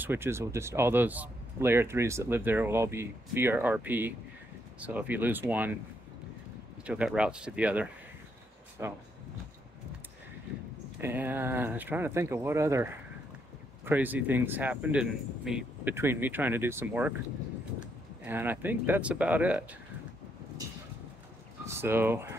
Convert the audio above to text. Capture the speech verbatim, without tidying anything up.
Switches will just, all those layer threes that live there will all be V R R P. So if you lose one, you still got routes to the other. So, and I was trying to think of what other crazy things happened in me between me trying to do some work, and I think that's about it. So.